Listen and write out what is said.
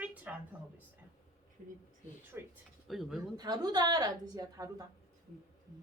Treat라는 단어도 있어요. Treat. Treat. 어디서 많이 본? 다루다라는 뜻이야. 다루다.